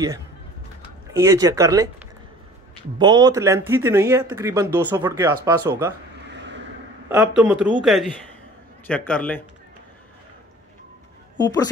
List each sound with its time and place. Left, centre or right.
1.1 s speech: centre
3.0 s speech: centre
6.3 s vehicle: right
7.1 s a man's voice: centre
11.3 s speech: centre